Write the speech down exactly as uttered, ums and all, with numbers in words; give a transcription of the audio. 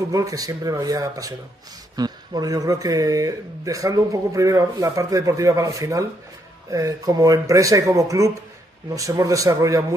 Fútbol que siempre me había apasionado. Bueno, yo creo que dejando un poco primero la parte deportiva para el final, eh, como empresa y como club nos hemos desarrollado.